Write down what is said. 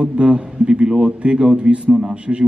Kot da bi bilo od tega odvisno naše življenje.